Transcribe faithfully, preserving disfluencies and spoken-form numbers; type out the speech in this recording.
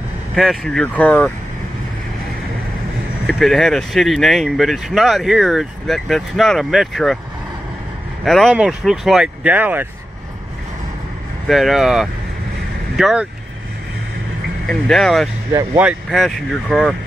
Passenger car if it had a city name, but it's not here. It's, that, that's not a Metra. That almost looks like Dallas. That uh, Dart in Dallas, that white passenger car.